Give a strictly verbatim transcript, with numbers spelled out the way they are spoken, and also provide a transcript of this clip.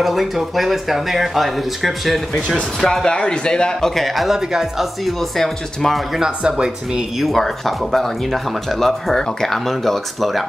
Put a link to a playlist down there uh, in the description. Make sure to subscribe. I already say that. Okay, I love you guys. I'll see you little sandwiches tomorrow. You're not Subway to me. You are Taco Bell, and you know how much I love her. Okay, I'm gonna go explode out.